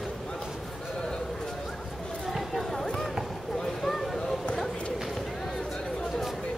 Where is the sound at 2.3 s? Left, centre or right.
Centre.